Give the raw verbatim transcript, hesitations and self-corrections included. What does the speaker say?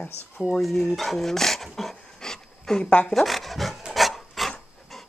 Ask for you to, can you back it up?